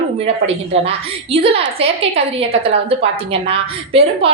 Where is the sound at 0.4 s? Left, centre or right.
Right.